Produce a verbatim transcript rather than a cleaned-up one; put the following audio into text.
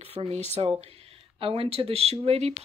For me. So I went to the Shoe Lady.